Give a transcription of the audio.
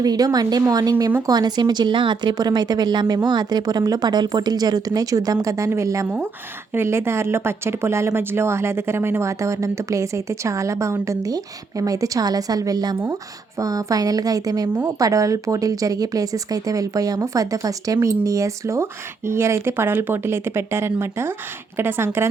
Video Monday morning మేము కోనసీమ జిల్లా ఆత్రేయపురం అయితే వెళ్ళాము. మేము ఆత్రేయపురంలో పడవల పోటీలు జరుగుతున్నాయి చూద్దాం కదా అని వెళ్ళాము. వెళ్ళే దారిలో పచ్చటి పొలాల మధ్యలో ఆహ్లాదకరమైన వాతావరణంతో ప్లేస్ అయితే చాలా బాగుంటుంది. మేమైతే చాలాసార్లు వెళ్ళాము. ఫైనల్గా అయితే మేము పడవల పోటీలు జరిగే ప్లేసెస్కి అయితే వెళ్ళిపోయాము. For the first time ఇన్ని ఇయర్స్లో ఈ ఇయర్ అయితే పడవల పోటీలు అయితే పెట్టారనమాట. ఇక్కడ సంక్రాంతి.